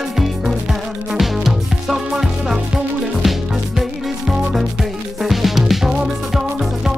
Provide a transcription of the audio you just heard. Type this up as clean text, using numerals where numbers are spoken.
He could handle. Someone should have told him this lady's more than crazy. Oh, Mr. Door, Mr. Door.